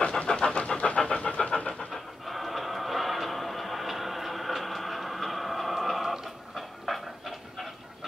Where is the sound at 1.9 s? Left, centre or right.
Centre.